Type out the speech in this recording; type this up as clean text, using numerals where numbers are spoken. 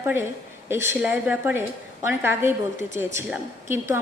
এই সেলাইয়ের ব্যাপারে অনেক আগেই বলতে চেয়েছিলাম, কিন্তু।